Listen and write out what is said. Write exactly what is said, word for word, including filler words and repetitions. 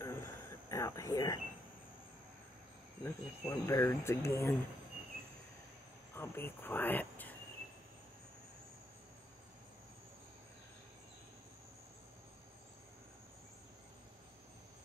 I'm out here looking for birds again. I'll be quiet.